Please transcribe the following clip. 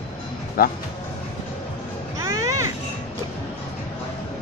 Đó.